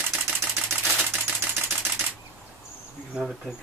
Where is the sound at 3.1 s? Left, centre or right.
Centre.